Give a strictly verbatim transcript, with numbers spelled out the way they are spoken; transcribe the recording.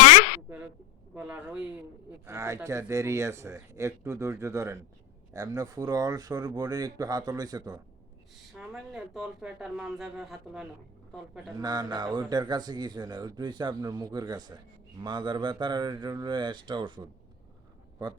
বুকের গলার ওই আচ্ছা, দেরি আছে, একটু ধৈর্য ধরেন। এমনি পুরো অল শরীর বডির একটু হাত লইছে তো? সামান্য তলপেট আর মানজা হাতলা নয়, তলপেট আর না না, ওইটার কাছে কিছু না, ওইটা হচ্ছে আপনার মুখের কাছে। মাজার ব্যথার আর এটা হলো এক্সট্রা ওষুধ।